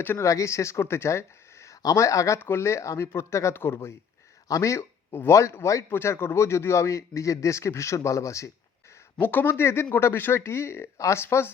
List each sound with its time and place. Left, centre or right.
0.2 s a man's voice: left
1.6 s speech: left
2.4 s a man's voice: left
9.1 s a man's voice: left